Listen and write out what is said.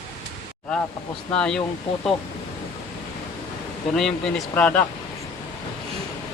Tapos na yung puto. Ito na yung finished product.